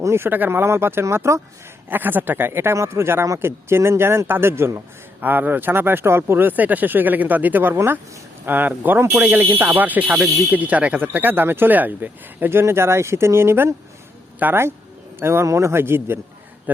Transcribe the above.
1900 টাকার মালামাল পাচ্ছেন মাত্র 1000 টাকায়। এটা মাত্র যারা আমাকে চেনেন জানেন তাদের জন্য। আর ছানা পায়েসটা অল্প রয়েছে, এটা শেষ হয়ে গেলে কিন্তু আর দিতে পারবো না। আর গরম পড়ে গেলে কিন্তু আবার সে সাবেক 2 কেজি 4 1000 টাকা দামে চলে আসবে। এর জন্য যারা এই শীতে নিয়ে নেবেন তারাই আমার মনে হয় জিতবেন।